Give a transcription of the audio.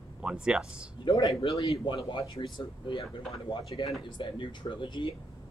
One's yes. You know what I really want to watch recently, I've been wanting to watch again, is that new trilogy.